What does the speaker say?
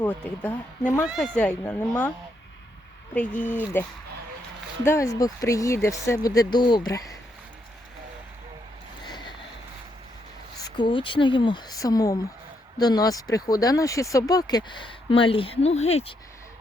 Котик, да? Нема хазяїна, нема. Приїде. Дасть Бог, приїде, все буде добре. Скучно йому самому. До нас приходить. А наші собаки малі, ну геть.